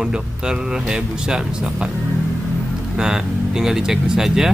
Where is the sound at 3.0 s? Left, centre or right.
Centre.